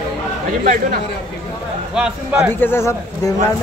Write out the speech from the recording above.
अभी कैसा सब देवनार में।